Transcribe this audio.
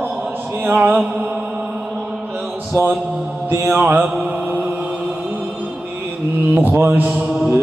خاشعا متصدعا من خشية.